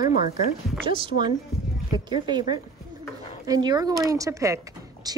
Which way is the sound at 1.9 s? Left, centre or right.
Centre.